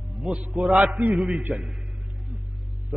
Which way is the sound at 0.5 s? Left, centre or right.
Centre.